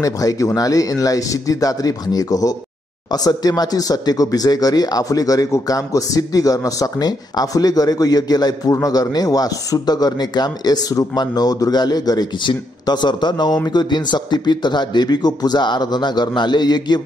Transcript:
भएकी हुनाले यिनलाई सिद्धिदात्री भनिएको हो। असत्यमाथि सत्यको विजय गरी आफूले गरेको कामको सिद्धि गर्न सक्ने, आफूले गरेको यज्ञलाई पूर्ण गर्ने वा शुद्ध गर्ने काम यस रूपमा नवदुर्गाले गरेकी छिन्। तसर्थ नवमीको दिन शक्तिपीठ तथा देवीको पूजा आराधना गर्नाले यज्ञ।